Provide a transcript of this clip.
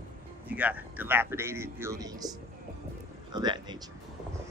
You got dilapidated buildings of that nature.